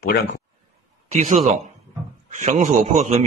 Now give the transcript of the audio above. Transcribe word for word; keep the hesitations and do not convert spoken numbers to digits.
不认可。第四种，绳索破损。